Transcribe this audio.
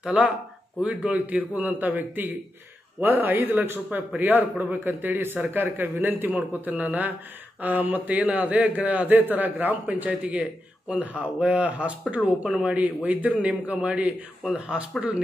ತಲಾ ಕೋವಿಡ್ ಒಳಗೆ ತೀರ್ಕೊಂಡಂಥ ವ್ಯಕ್ತಿಗೆ 5 ಲಕ್ಷ ರೂಪಾಯಿ ಪರಿಹಾರ ಕೊಡಬೇಕಂತೇಳಿ ಸರ್ಕಾರಕ್ಕೆ ವಿನಂತಿ ಮಾಡ್ಕೋತೇನೆ ನಾನು. ಮತ್ತೇನು ಅದೇ ಥರ ಗ್ರಾಮ ಪಂಚಾಯತಿಗೆ ಒಂದು ಹಾಸ್ಪಿಟ್ಲ್ ಓಪನ್ ಮಾಡಿ, ವೈದ್ಯರ ನೇಮಕ ಮಾಡಿ ಒಂದು ಹಾಸ್ಪಿಟ್ಲ್.